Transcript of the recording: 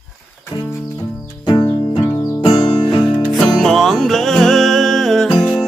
สมองเบลอ